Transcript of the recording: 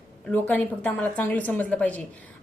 लोकांनी फक्त आम्हाला चांगलं समजलं पाहिजे.